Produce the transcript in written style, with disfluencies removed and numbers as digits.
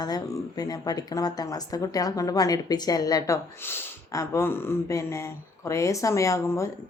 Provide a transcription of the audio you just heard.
പിന്നെ പഠിക്കണ 10ാം ക്ലാസ്സിലെ കുട്ടികളെ കൊണ്ട് പണിയെടുപ്പിച്ചല്ല കേട്ടോ. അപ്പം പിന്നെ കുറേ സമയമാകുമ്പോൾ.